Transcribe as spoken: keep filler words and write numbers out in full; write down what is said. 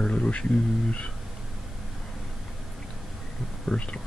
Her little shoes. First.